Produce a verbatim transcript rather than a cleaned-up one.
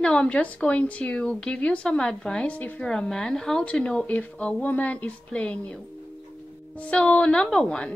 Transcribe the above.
Now I'm just going to give you some advice if you're a man, how to know if a woman is playing you. So number one,